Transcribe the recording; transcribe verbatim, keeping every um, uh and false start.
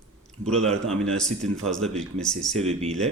Buralarda amino asitin fazla birikmesi sebebiyle.